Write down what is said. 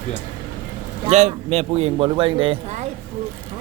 ยายแม่ปลูกเองบ่หรือว่าจังได ขายปลูก